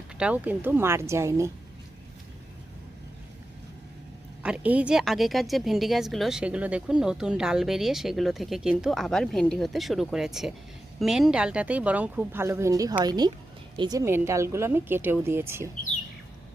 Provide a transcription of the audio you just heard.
একটাও কিন্তু মার যায়নি। আর এই যে আগেকার যে ভেন্ডি গাছগুলো, সেগুলো দেখুন নতুন ডাল বেরিয়ে সেগুলো থেকে কিন্তু আবার ভেন্ডি হতে শুরু করেছে। মেন ডালটাতেই বরং খুব ভালো ভেন্ডি হয়নি। এই যে মেন ডালগুলো আমি কেটেও দিয়েছি।